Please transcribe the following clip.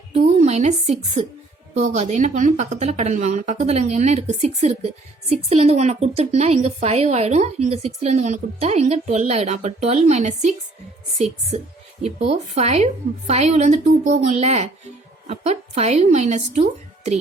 2 minus 6 போகாது. என்ன பண்ணணும்? பக்கத்தில் கடன் வாங்கணும். பக்கத்தில் இங்கே என்ன இருக்குது? சிக்ஸ் இருக்குது. சிக்ஸ்லேருந்து ஒன்று கொடுத்துட்டுனா இங்கே ஃபைவ் ஆகிடும். இங்கே சிக்ஸ்லேருந்து ஒன்று கொடுத்தா இங்கே 12 ஆகிடும். அப்போ 12 மைனஸ் 6 6. இப்போது ஃபைவ், ஃபைவ்லேருந்து டூ போகும்ல? அப்போ 5 மைனஸ் 2 3.